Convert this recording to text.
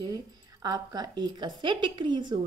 आपका एक से डिक्रीज हो।